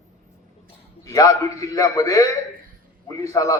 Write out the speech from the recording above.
या बीड जिल्ह्यामध्ये पोलिसाला.